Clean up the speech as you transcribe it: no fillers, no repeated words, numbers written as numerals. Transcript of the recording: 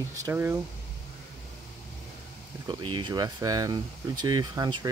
stereo. We've got the usual FM, Bluetooth, hands-free